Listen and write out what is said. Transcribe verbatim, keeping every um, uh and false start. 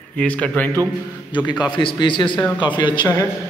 ये इसका drawing room जो कि काफ़ी स्पेशियस है और काफ़ी अच्छा है।